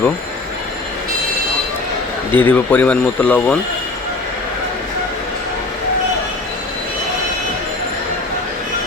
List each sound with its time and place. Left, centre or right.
2.3 s speech: centre